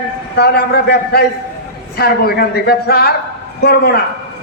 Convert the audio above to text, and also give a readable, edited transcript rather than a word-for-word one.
তাহলে আমরা ব্যবসায় ছাড়বো, এখান থেকে ব্যবসা আর করবো না।